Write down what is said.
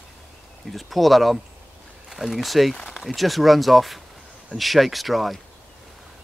You just pour that on and you can see it just runs off and shakes dry.